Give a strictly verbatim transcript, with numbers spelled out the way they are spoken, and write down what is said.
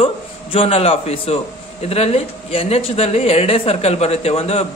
Zonal office. ಇದರಲ್ಲಿ N H ದಲ್ಲಿ ಎರಡೇ ಸರ್ಕಲ್ ಬರುತ್ತೆ, ಒಂದು.